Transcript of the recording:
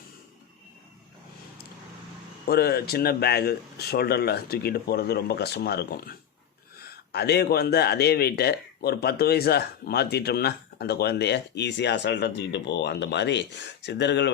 ஒரு சின்ன பேகு ஷோல்டரில் தூக்கிட்டு போகிறது ரொம்ப கஷ்டமாக இருக்கும். அதே குழந்தை அதே வெயிட்டை ஒரு 10 வயசாக மாற்றிட்டோம்னா அந்த குழந்தைய ஈஸியாக அசால்ட்டாக தூக்கிட்டு போவோம். அந்த மாதிரி சித்தர்கள்.